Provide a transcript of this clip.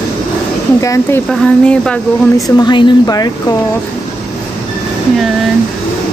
Mag-aantay pa kami bago kami sumakay ng barko. Yan.